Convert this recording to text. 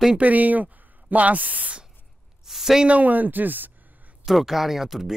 Temperinho, mas sem não antes trocarem a turbina.